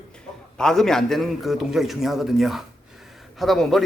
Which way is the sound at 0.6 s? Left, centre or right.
Centre.